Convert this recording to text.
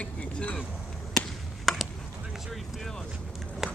Me too. Making sure you feel us.